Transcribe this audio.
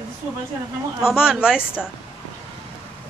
مامان وایستا.